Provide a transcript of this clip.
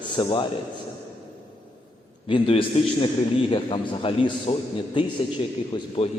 Сваряться. В індуїстичних релігіях там взагалі сотні, тисячі якихось богів.